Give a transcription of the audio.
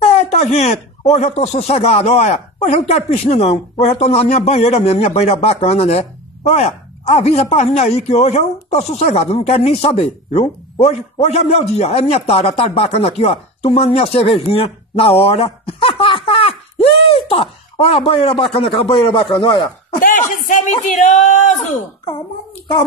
Eita, gente, hoje eu tô sossegado, olha. Hoje eu não quero piscina, não. Hoje eu tô na minha banheira mesmo, minha banheira bacana, né? Olha, avisa pra mim aí que hoje eu tô sossegado, não quero nem saber, viu? Hoje é meu dia, é minha tarde, a tarde bacana aqui, ó. Tomando minha cervejinha na hora. Eita! Olha a banheira bacana, aquela banheira bacana, olha. Deixa de ser mentiroso! Calma, calma.